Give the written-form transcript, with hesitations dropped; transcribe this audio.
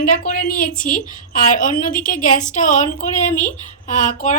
ঠান্ডা করে নিয়েছি। আর অন্যদিকে গ্যাসটা অন করে আমি কড়া।